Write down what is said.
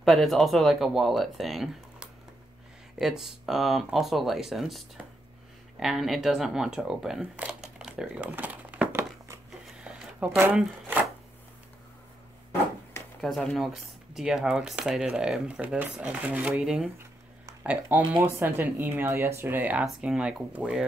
But it's also like a wallet thing. It's also licensed, and it doesn't want to open. There we go. Open. You guys have no idea how excited I am for this. I've been waiting. I almost sent an email yesterday asking like where.